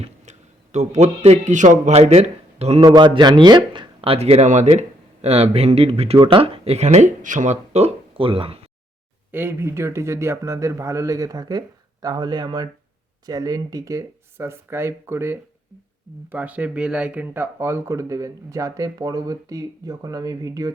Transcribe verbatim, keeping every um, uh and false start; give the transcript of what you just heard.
তো প্রত্যেক কৃষক ভাইদের ধন্যবাদ জানিয়ে আজকের আমাদের ভেন্ডির ভিডিওটা এখানেই সমাপ্ত করলাম। এই ভিডিওটি যদি আপনাদের ভালো লেগে থাকে তাহলে আমার চ্যানেলটিকে সাবস্ক্রাইব করে পাশে বেল আইকনটা অল করে দেবেন, যাতে পরবর্তী যখন আমি ভিডিও।